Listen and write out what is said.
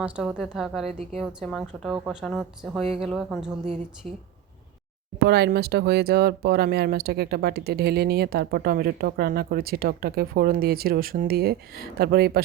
মাছটা হতে থাক, আর এদিকে হচ্ছে মাংসটাও কষানো হয়ে গেল, এখন ঝোল দিয়ে দিচ্ছি। এরপর আইড় মাছটা হয়ে যাওয়ার পর আমি আইড় মাছটাকে একটা বাটিতে ঢেলে নিয়ে তারপর টমেটোর টক রান্না করেছি। টকটাকে ফোড়ন দিয়েছি রসুন দিয়ে। তারপর এই পাশে।